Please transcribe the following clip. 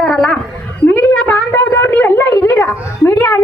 Media ಬಾಂಧವದವ್ರು ನೀವೆಲ್ಲ ಇದ್ದೀರಾ, media.